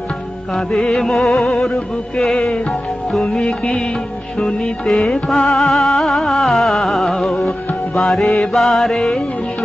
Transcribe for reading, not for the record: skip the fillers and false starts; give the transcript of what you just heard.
কাঁদে মোর বুকে, তুমি কি শুনিতে পাও? বারে বারে।